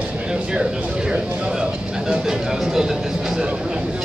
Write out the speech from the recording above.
Here. I thought that I was told that this was a.